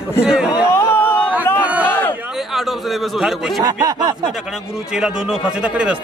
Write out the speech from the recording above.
एह् out of syllabus होई गेआ। धरती की बीबियां घास का ढकना, गुरु चेला दोनों फंसे तकड़े रस्ते।